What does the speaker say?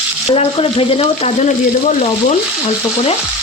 লাল করে ভেজে নেবো, তার জন্য দিয়ে দেবো লবণ অল্প করে।